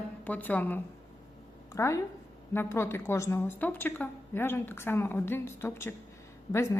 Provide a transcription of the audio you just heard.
По цьому краю напроти кожного стовпчика в'яжемо так само один стовпчик без.